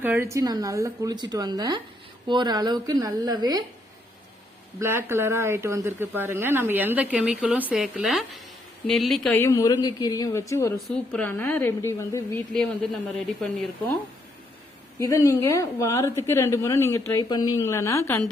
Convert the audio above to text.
கழிச்சு நான் நல்லா குளிச்சுட்டு வந்தேன். ஓரளவுக்கு நல்லாவே பிளாக் கலராக ஆயிட்டு வந்திருக்கு பாருங்க. நம்ம எந்த கெமிக்கலும் சேர்க்கல. நெல்லிக்காயும் முருங்கைக்கீரையும் வச்சு ஒரு சூப்பரான ரெமெடி வந்து வீட்லயே வந்து நம்ம ரெடி பண்ணியிருக்கோம். இதை நீங்க வாரத்துக்கு 2 முறை நீங்க ட்ரை பண்ணீங்களா.